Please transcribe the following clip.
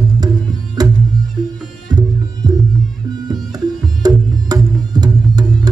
(no speech)